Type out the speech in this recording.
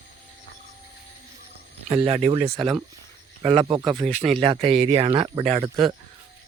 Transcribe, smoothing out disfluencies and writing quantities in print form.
നല്ല അടിപൊളി സ്ഥലം. വെള്ളപ്പൊക്ക ഭീഷണി ഇല്ലാത്ത ഏരിയ ആണ്. ഇവിടെ അടുത്ത്.